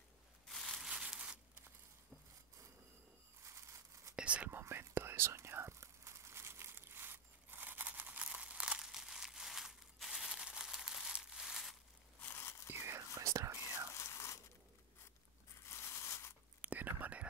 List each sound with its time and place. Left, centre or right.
0.5 s a sound: centre
3.4 s a sound: right
4.1 s whispering: centre
4.5 s whispering: right; by 11.7 s centre
12.2 s biting: left
12.8 s whispering: right
13.9 s crumpling: left
15.6 s a sound: left
16.6 s whispering: centre